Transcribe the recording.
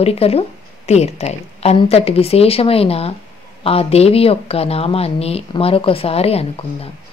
కోరికలు తీరుతాయి. అంతటి విశేషమైన ఆ దేవి యొక్క నామాన్ని మరొకసారి అనుకుందాం.